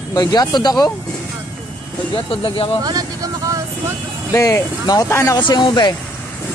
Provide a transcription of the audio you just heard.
Magyatod ako. Magyatod lagi ako. Wala, di ka makaswag. Be, mangutan ako sa imo, be.